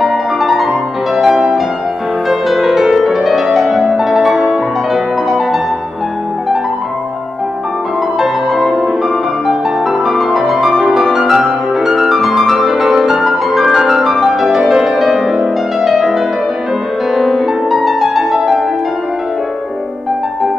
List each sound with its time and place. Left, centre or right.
0.0 s music: centre
3.4 s music: centre
3.9 s music: centre
8.2 s music: centre
17.1 s music: centre